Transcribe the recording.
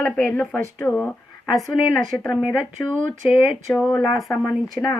పేర్లు ఫస్ట్ అశ్విని నక్షత్రం మీద చూ చే చో లా సంబంధించిన.